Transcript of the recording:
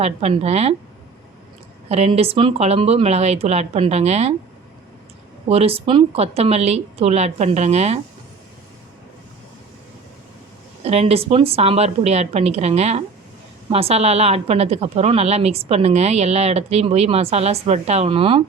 Add பண்ணுறேன். 2 spoon குழம்பு மிளகாய் தூள் ஆட் பண்ணுறேங்க. 1 ஸ்பூன் கொத்தமல்லி தூள் ஆட் பண்ணுறேங்க. 2 ஸ்பூன் சாம்பார் பொடி ஆட் பண்ணிக்கிறேங்க. மசாலாலாம் ஆட் பண்ணதுக்கப்புறம் நல்லா மிக்ஸ் பண்ணுங்கள். எல்லா இடத்துலையும் போய் மசாலா ஸ்ப்ரெட் ஆகணும்.